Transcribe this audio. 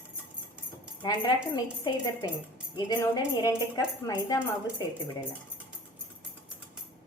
நன்றாக மிக்ஸ் செய்த பின் இதனுடன் 2 கப் மைதா மாவு சேர்த்து விடலாம்.